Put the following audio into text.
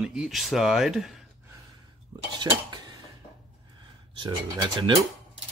On each side, let's check. So that's a nope.